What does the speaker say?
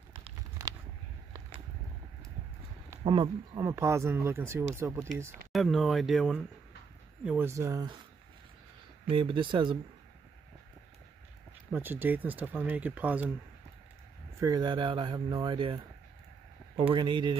I'm gonna pause and look and see what's up with these. I have no idea when it was made, but this has a bunch of dates and stuff on me. You could pause and figure that out. I have no idea. But we're gonna eat it.